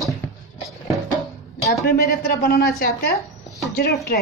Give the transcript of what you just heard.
आप भी मेरे तरह बनाना चाहते हैं तो ज़रूर ट्राई।